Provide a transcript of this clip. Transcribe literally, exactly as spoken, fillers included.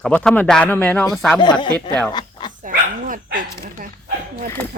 ก็บ่ธรรมดาเนาะแม่เนาะมันสามงวดติดแล้ว สามงวดติดนะคะ งวดที่